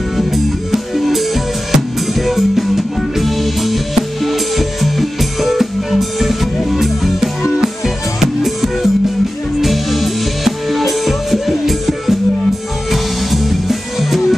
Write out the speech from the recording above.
(no speech)